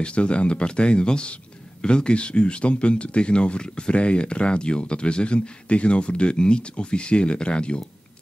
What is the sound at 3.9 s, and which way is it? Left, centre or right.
Speech, left.